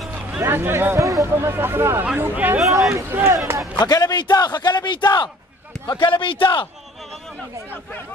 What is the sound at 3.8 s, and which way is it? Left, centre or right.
A man's voice, left.